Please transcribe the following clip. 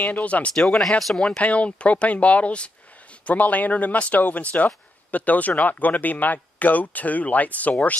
Candles. I'm still going to have some 1 pound propane bottles for my lantern and my stove and stuff, but those are not going to be my go-to light source.